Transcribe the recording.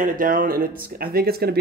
It down, and I think it's going to be